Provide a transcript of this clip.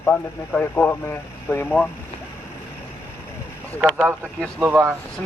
Пам'ятника якого ми стоїмо, сказав такі слова.